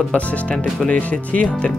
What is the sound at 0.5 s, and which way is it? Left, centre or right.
Speech, centre.